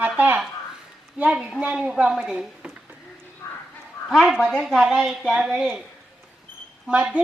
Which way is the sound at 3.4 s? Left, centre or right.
Left.